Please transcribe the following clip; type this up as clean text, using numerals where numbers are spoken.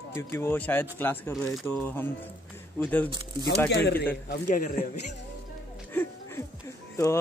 क्योंकि वो शायद क्लास कर रहे हैं, तो हम उधर डिपार्टमेंट की तरफ। हम क्या कर रहे हैं अभी? तो।